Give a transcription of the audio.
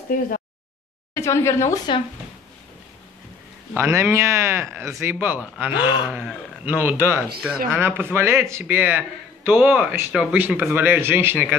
Кстати, он вернулся. Она меня заебала. Она, ну да, она позволяет себе то, что обычно позволяют женщины, когда